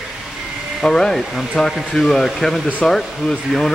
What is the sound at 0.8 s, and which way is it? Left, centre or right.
Speech, centre.